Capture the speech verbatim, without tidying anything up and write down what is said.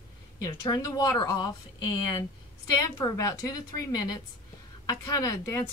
You know, turn the water off and stand for about two to three minutes. I kind of dance.